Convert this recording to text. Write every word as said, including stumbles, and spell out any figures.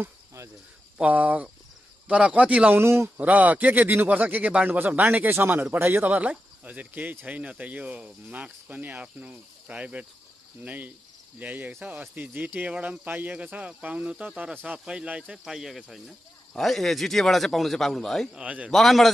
हजुर। तर कति लाउनु र के के दिनुपर्छ, के के बाँड्नुपर्छ, बाँड्ने केही सामानहरू पठाइयो तपाईँहरूलाई? हजुर, केही छैन त। यो मास्क पनि आफ्नो प्राइभेट नै ल्याइएको छ। अस्ति जिटिएबाट पनि पाइएको छ पाउनु त, तर सबैलाई चाहिँ पाइएको छैन। है, ए जिटिएबाट चाहिँ पाउनु चाहिँ पाउनु भयो है? हजुर। बगानबाट।